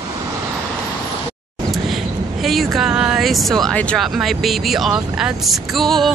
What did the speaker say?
Hey you guys, so I dropped my baby off at school.